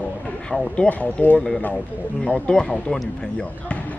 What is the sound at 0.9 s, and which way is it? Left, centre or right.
Speech, left.